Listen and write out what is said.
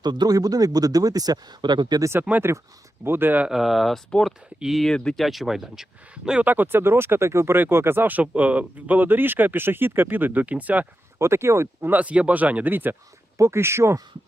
То другий будинок буде дивитися, отак от 50 метрів буде спорт і дитячий майданчик. Ну і отак от ця дорожка, так, про яку я казав, що велодоріжка, пішохідка підуть до кінця. Отаке от у нас є бажання. Дивіться, поки що.